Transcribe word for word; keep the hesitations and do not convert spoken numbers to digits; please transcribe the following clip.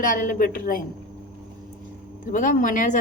आलेलं बेटर राहील. तर बघा, मण्यार.